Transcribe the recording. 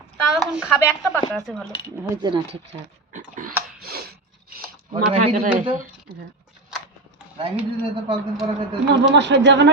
তা এখন খাবে, একটা পাকা আছে ভালো। হয়েছে না ঠিকঠাক। মাথা কেটে। রাখি দিতে তো 5 দিন পরে খেতে। তোমার বোমা সহ্য হবে না।